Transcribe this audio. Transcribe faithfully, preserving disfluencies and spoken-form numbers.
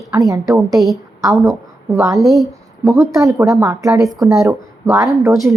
అని అంటూ ఉంటే, అవును వాళ్ళే ముహూర్తాలు కూడా మాట్లాడేసుకున్నారు, వారం రోజుల్లో.